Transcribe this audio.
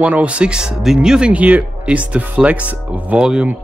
106. The new thing here is the flex volume.